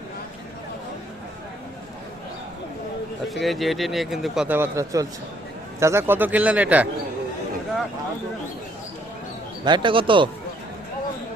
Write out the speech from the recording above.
দর্শক, এই যে এটি নিয়ে কিন্তু কথাবার্তা চলছে। চাচা, কত কিনলেন এটা? ভাইটা কত?